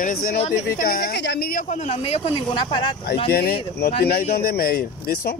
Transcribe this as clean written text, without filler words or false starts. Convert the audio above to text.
Notificada. Usted me dice que ya midió cuando no han medido con ningún aparato. Ahí tiene, no tiene ahí donde medir, ¿listo?